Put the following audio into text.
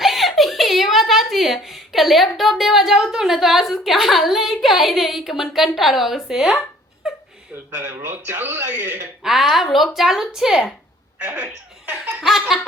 એ વાત સાચી છે કે લેપટોપ દેવા જાવ તું ને તો આશીષ કે હાલ નહીં કે આઈ રે, ઈ કે મને કંટાળો આવશે, હે? તારે વ્લોગ ચાલુ લાગે. હા, વ્લોગ ચાલુ જ છે.